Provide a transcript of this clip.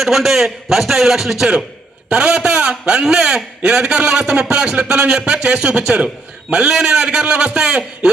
పెట్టుకుంటే ఫస్ట్ 5 లక్షలు ఇచ్చారు. తర్వాత వెంటనే నేను అధికారంలోకి వస్తే 30 లక్షలు ఇస్తానని చెప్పారు, చేసి చూపించారు. మళ్ళీ నేను అధికారంలోకి వస్తే